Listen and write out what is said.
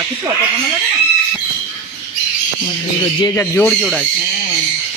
যে যা জোর জোর আছে।